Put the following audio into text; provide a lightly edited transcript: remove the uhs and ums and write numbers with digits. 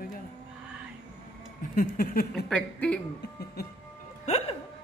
Effective.